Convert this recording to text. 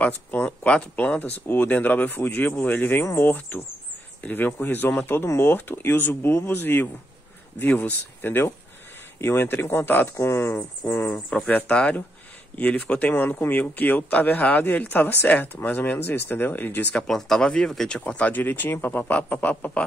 quatro plantas, o Dendrobium fudíbulo, ele veio morto. Ele veio com o rizoma todo morto e os bulbos vivos, entendeu? E eu entrei em contato com o proprietário e ele ficou teimando comigo que eu estava errado e ele estava certo, mais ou menos isso, entendeu? Ele disse que a planta estava viva, que ele tinha cortado direitinho, papapá, papapá, papá.